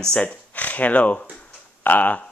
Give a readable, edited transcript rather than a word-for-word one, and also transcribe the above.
Said hello.